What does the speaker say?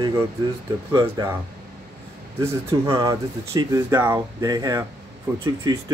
Here you go. This is the plus dial. This is $200. This is the cheapest dial they have for Trick Treat.